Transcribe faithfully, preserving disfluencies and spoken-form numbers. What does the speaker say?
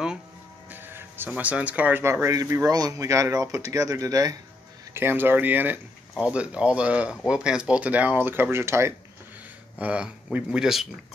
So my son's car is about ready to be rolling. We got it all put together today. Cam's already in it. All the all the oil pans bolted down. All the covers are tight. Uh, we we just